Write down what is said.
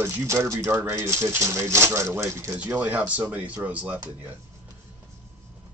You better be darn ready to pitch in the majors right away because you only have so many throws left in you.